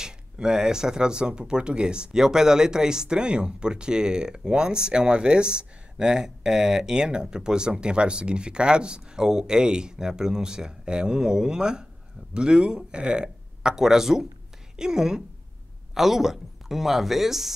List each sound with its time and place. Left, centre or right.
0.0 s speech: centre